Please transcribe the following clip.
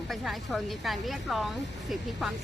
ประชาชนในการเรียกร้องสิทธิความ